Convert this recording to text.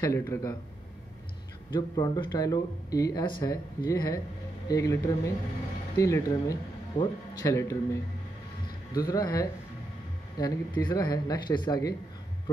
6 litre का। जो pronto Stylo ES है ये है 1 लीटर में, 3 लीटर में और 6 लीटर में। दूसरा है यानी कि तीसरा है नेक्स्ट इसके आगे।